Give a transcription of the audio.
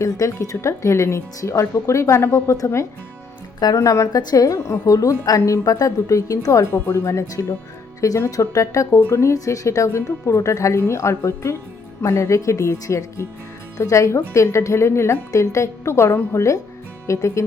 তেল কিছুটা ঢেলে নিচ্ছি। অল্প করেই বানাবো প্রথমে, কারণ আমার কাছে হলুদ আর নিম পাতা দুটোই কিন্তু অল্প পরিমাণে ছিল, সেই জন্য ছোট্ট একটা কৌটো নিয়েছি, সেটাও কিন্তু পুরোটা ঢালিনি, অল্প একটু মানে রেখে দিয়েছি আর কি। তো যাই হোক, তেলটা ঢেলে নিলাম। তেলটা একটু গরম হলে এতে কিন্তু